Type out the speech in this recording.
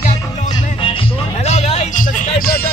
Hello guys, subscribe.